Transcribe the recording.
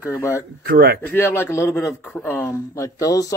But correct. If you have like a little bit of like those.